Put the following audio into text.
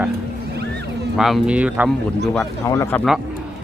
มามีทำบุญอยู่วัดเฮานะครับเนาะ